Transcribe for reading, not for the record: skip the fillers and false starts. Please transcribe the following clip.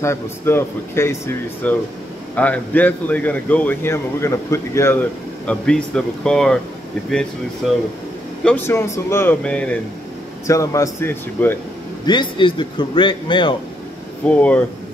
Type of stuff for K-Series. So I am definitely gonna go with him, and we're gonna put together a beast of a car eventually. So go show him some love, man, and tell him I sent you. But this is the correct mount for